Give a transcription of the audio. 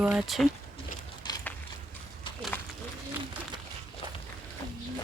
আছে।